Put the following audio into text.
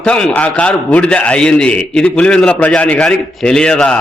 మొత్తం ఆ కారు బూడిద అయ్యింది. ఇది పులివెందుల ప్రజానీకానికి తెలియదా?